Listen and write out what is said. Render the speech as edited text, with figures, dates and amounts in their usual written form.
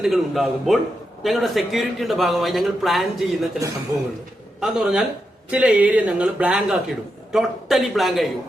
ഉണ്ടാകുമ്പോൾ ഞങ്ങളുടെ സെക്യൂരിറ്റിയുടെ ഭാഗമായി ഞങ്ങൾ പ്ലാൻ ചെയ്യുന്ന ചില സംഭവങ്ങളുണ്ട്. അതെന്ന് പറഞ്ഞാൽ ചില ഏരിയ ഞങ്ങൾ ബ്ലാങ്ക് ആക്കിയിടും, ടോട്ടലി ബ്ലാങ്ക് ആയിരിക്കും.